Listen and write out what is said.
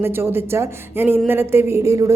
എന്ന് ചോദിച്ചാൽ ഞാൻ ഇന്നലത്തെ വീഡിയോയിലൂടെ.